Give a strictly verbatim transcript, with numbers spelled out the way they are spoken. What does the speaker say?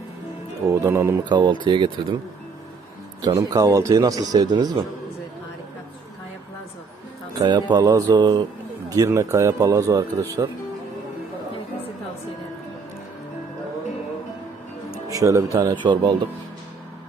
Oğuzhan Hanım'ı kahvaltıya getirdim. Canım, kahvaltıyı nasıl, sevdiniz mi? Güzel, harika. Kaya Palazzo. Tavsiye Kaya ederim. Palazzo, Girne Kaya Palazzo arkadaşlar. Herkese tavsiye ederim. Şöyle bir tane çorba aldık.